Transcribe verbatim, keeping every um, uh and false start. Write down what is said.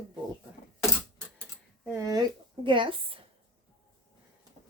Футболка. Е, Guess.